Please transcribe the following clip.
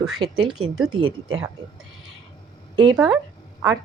সর্ষের তেল কিন্তু দিয়ে দিতে হবে। এবার আর।